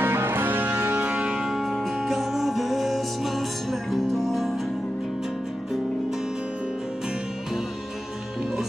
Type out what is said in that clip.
Y cada vez más lento. Nos